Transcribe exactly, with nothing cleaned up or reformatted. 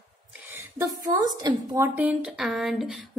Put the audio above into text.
The first important and